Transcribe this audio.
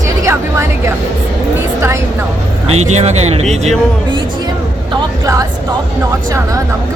ശരിക്കും അഭിമാനിക്കാം. Unni's time now. BGM ഒക്കെ എങ്ങനെയുണ്ട്? BGM? BGM top class, top notch ആണ്. നമുക്ക്.